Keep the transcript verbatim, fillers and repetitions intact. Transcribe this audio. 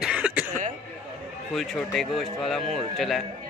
Full छोटे गोश्त वाला माहौल चला है।